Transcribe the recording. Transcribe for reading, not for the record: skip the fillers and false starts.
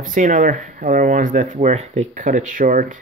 I've seen other ones that where they cut it short.